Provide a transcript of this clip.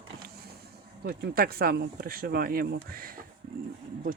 Потім так само пришиваємо.